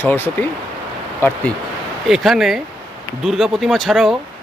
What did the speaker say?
সরস্বতী, কার্তিক। এখানে দুর্গা প্রতিমা ছাড়াও